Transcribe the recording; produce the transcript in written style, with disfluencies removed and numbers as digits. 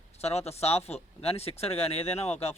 తర్వాత సాఫ్ కానీ సిక్సర్ కానీ ఏదైనా ఒక.